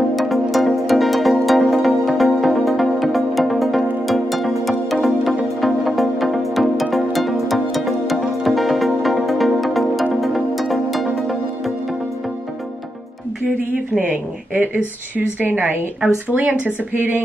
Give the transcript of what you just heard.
Good evening. It is Tuesday night. I was fully anticipating